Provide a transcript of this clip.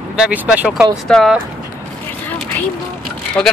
Very special coaster. There's a rainbow. We're going